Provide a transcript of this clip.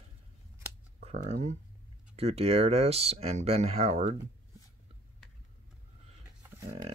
Chrome, Gutierrez, and Ben Howard.